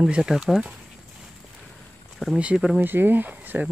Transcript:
Bisa dapat. Permisi, permisi. Saya.